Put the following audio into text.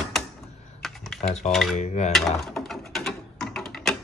Ta cho cái này vào.